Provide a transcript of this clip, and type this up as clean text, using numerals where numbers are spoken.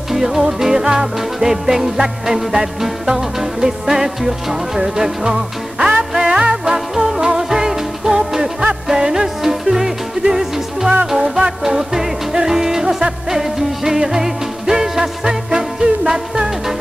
Sirop d'érable, des beignes, de la crème d'habitant, les ceintures changent de cran. Après avoir trop mangé, qu'on peut à peine souffler, des histoires on va compter, rire ça fait digérer. Déjà 5 heures du matin.